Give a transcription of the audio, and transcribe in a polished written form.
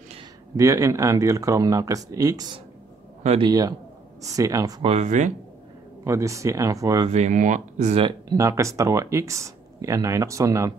ديال N un ديال الكروم ناقص X، هادي هي C un fois V، وهادي C un fois V moins ناقص 3 X لأن ينقصو لنا.